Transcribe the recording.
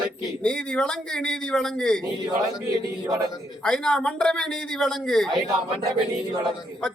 நீதி வழங்கு, நீதி வழங்கு. நீதி வழங்கு, நீதி வழங்கு. ஐநா மன்றமே நீதி வழங்கு. ஐநா மன்றமே நீதி வழங்கு.